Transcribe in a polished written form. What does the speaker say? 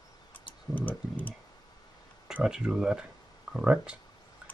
So let me try to do that correct.